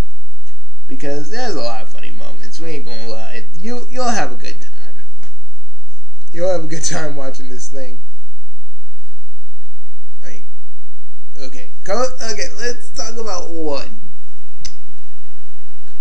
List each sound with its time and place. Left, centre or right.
0.8 s speech: centre
6.3 s a man's voice: centre
10.2 s a sound: centre
11.3 s a man's voice: centre
14.6 s clicking: centre